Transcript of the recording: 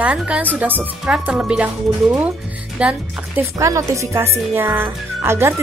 Kalian sudah subscribe terlebih dahulu dan aktifkan notifikasinya agar